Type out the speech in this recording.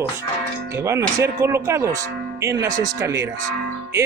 Que van a ser colocados en las escaleras.